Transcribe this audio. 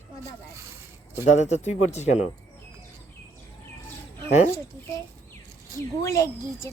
তো দাদা, তো তুই পড়ছিস কেন? হ্যাঁ? চটিতে গু লেগে গিয়েছে।